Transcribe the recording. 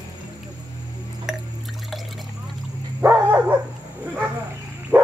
(no speech)